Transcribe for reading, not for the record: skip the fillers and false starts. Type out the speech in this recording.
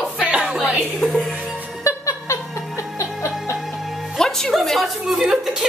Family. What you Let's watch a movie with the kids.